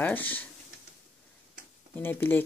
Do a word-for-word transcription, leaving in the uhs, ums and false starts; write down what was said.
Yine bilek.